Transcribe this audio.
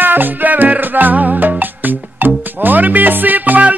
De verdad, por mi situación.